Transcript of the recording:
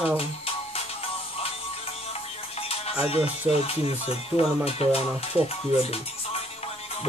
Now, I just say things so Tony Matterhorn a fuck rebel.